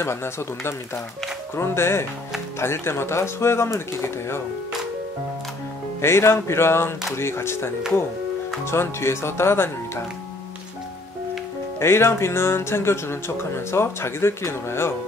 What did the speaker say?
만나서 논답니다. 그런데 다닐 때마다 소외감을 느끼게 돼요. A랑 B랑 둘이 같이 다니고 전 뒤에서 따라다닙니다. A랑 B는 챙겨주는 척하면서 자기들끼리 놀아요.